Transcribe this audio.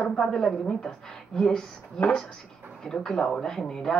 Un par de lagrimitas. Y es así. Creo que la obra genera.